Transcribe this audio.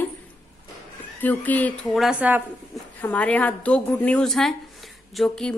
क्योंकि थोड़ा सा हमारे यहाँ दो गुड न्यूज़ हैं जो कि।